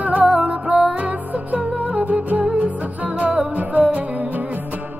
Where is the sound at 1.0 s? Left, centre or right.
Right.